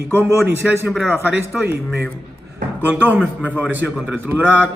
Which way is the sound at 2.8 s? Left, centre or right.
Right.